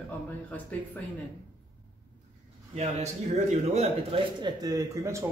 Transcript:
Og med respekt for hinanden. Ja, lad os lige høre, det er jo noget af en bedrift, at Købmandsgården.